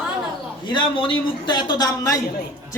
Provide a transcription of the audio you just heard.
হীরা মণি মুক্তা এত দাম নাই।